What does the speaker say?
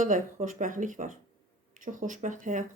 Da xoşbəxtlik var. Çox xoşbəxt həyat.